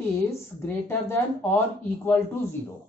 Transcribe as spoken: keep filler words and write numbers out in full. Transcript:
Is greater than or equal to zero.